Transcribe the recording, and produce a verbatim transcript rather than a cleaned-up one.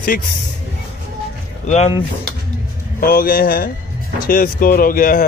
Six run हो गए हैं, छह स्कोर हो गया है।